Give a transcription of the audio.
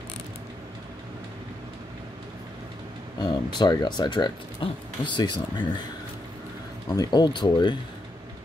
Sorry, I got sidetracked. Oh, let's see something here. On the old toy.